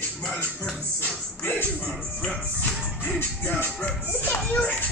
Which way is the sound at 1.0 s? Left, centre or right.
Left.